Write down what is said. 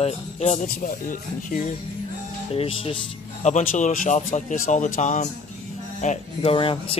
But yeah, that's about it in here. There's just a bunch of little shops like this all the time. All right, go around. See.